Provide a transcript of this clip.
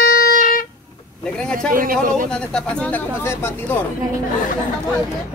Le creen a Charlie que solo una en esta pasita como ese batidor.